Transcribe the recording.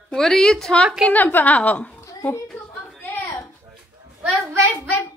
What are you talking about? Up there. Wait, wait, wait.